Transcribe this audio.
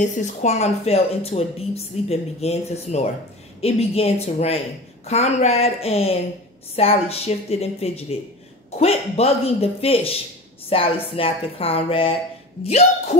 Mrs. Kwan fell into a deep sleep and began to snore. It began to rain. Conrad and Sally shifted and fidgeted. "Quit bugging the fish," Sally snapped at Conrad. You